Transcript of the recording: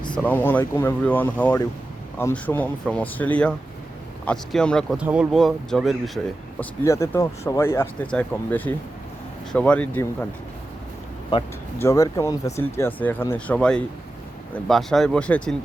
আসসালামু আলাইকুম everyone, how are you? I'm Sumon from Australia. আজকে আমরা কথা বলবো জবের বিষয়ে। অস্ট্রেলিয়াতে তো সবাই আসতে চায় কম বেশি, সবারই dream country. But জবের কেমন ফ্যাসিলিটি আছে এখানে, সবাই মানে বাসায় বসে চিন্তা।